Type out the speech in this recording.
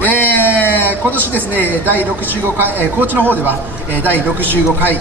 今年ですね、第65回、高知の方では、第65回。